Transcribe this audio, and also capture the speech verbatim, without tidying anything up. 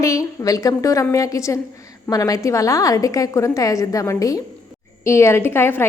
అండి, welcome to Ramya kitchen. మనమైతే ఇవాళ అరటికాయ కూరను తయారు చేద్దామండి. ఈ అరటికాయ ఫ్రై.